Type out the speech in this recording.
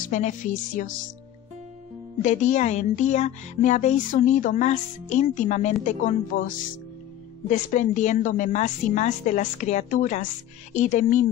Beneficios. De día en día me habéis unido más íntimamente con vos, desprendiéndome más y más de las criaturas y de mí.